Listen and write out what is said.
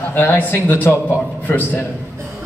I sing the top part first.